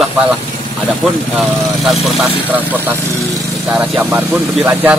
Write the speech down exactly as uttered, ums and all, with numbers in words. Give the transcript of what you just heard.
Lah. Adapun eh, transportasi-transportasi ke arah Ciambar pun lebih lancar.